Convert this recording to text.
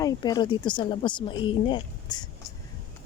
Pero dito sa labas mainit.